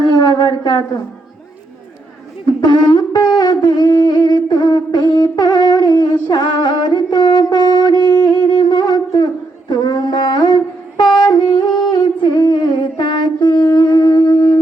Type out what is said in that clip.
ওয়া বারাকাতুহু। বিপদের তোপে পড়ে স্বার্থপরের মতো তোমার পানে চেয়ে তাকি।